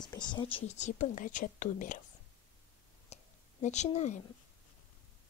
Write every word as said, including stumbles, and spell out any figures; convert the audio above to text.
Бесячие типы гачатуберов. Начинаем.